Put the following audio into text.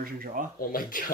Draw. Oh my god.